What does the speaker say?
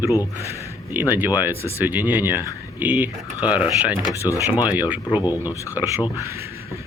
Другу. І надіваю це соединение. І хорошенько все зажимаю. Я вже пробував, воно все хорошо.